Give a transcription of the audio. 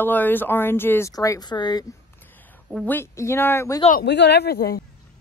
Yellows, oranges, grapefruit. We got everything.